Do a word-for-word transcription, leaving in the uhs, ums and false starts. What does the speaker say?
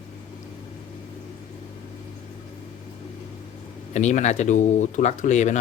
อันนี้มันอาจจะดูทุลักทุเลไปหน่อย